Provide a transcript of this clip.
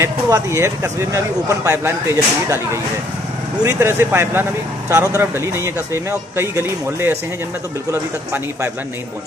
महत्वपूर्ण बात यह है कि कस्बे में अभी ओपन पाइपलाइन पेयजल के लिए डाली गई है। पूरी तरह से पाइपलाइन अभी चारों तरफ डली नहीं है कस्बे में और कई गली मोहल्ले ऐसे हैं जिनमें तो बिल्कुल अभी तक पानी की पाइपलाइन नहीं पहुंची।